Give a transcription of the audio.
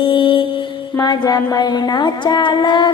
माझ्या मैनाच्या.